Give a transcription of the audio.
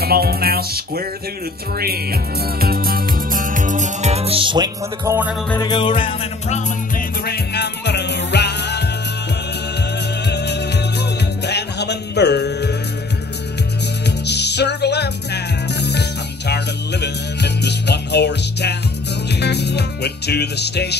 Come on now, square through to three. Swing with the corner, let it go round, and a promenade the ring. I'm gonna ride that hummingbird. Circle left now. I'm tired of living in this one-horse town. Went to the station.